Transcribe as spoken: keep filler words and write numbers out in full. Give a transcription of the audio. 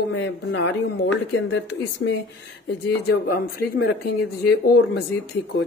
मैं बना रही हूँ मोल्ड के अंदर, तो इसमें ये जब हम फ्रिज में रखेंगे तो ये और मज़ीद थिक हो।